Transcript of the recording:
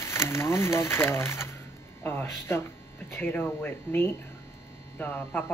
My mom loved the stuffed potato with meat, the papa.